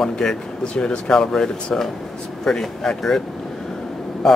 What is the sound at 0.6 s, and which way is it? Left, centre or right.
A man's voice, left.